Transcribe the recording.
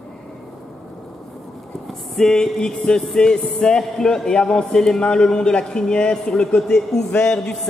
C, X, C, cercle et avancez les mains le long de la crinière sur le côté ouvert du cercle.